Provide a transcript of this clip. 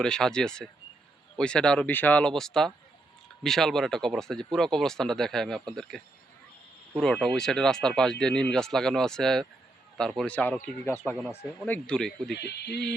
করে সাজিয়েছে। ওই সাইডে আরো বিশাল অবস্থা, বিশাল বড় একটা কবরস্থান। যে পুরো কবরস্থানটা দেখাই আমি আপনাদেরকে পুরোটা। ওই সাইডে রাস্তার পাশ দিয়ে নিম গাছ লাগানো আছে, তারপরে হচ্ছে আরো কি কি গাছ লাগানো আছে অনেক দূরে ওদিকে।